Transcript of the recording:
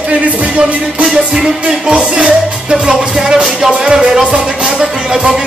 And it's real, you need a queer, see me think, go sit. The flow is kinda big, y'all better or something kinda green like fucking.